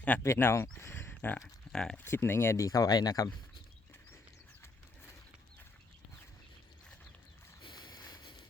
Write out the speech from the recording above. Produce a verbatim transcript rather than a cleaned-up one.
พี่น้อง อ่าอ่าคิดในแง่ดีเข้าไว้นะครับ